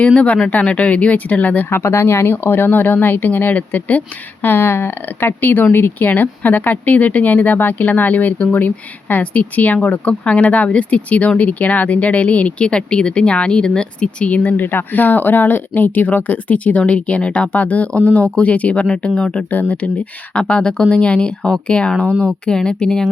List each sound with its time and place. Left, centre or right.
0.0 s speech: left
1.7 s speech: left
4.4 s speech: left
5.0 s speech: left; by 23.0 s centre